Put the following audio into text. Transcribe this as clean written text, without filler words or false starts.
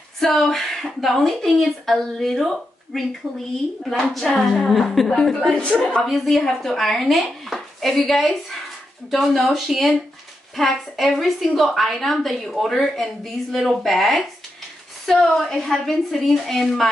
So the only thing is a little wrinkly. Plancha. Obviously, I have to iron it. If you guys don't know, Shein packs every single item that you order in these little bags. So it had been sitting in my